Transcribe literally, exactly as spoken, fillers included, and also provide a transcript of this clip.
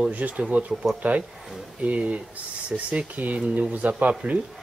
Juste votre portail. Et c'est ce qui ne vous a pas plu.